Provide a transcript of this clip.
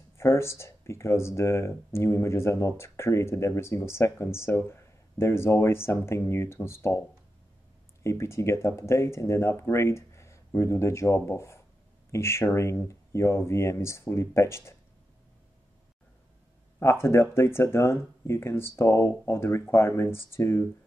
First, because the new images are not created every single second, so there is always something new to install. Apt-get update and then upgrade will do the job of ensuring your VM is fully patched. After the updates are done, you can install all the requirements to